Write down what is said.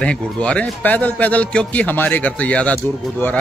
हैं गुरुद्वारे पैदल पैदल, क्योंकि हमारे घर से ज्यादा दूर गुरुद्वारा।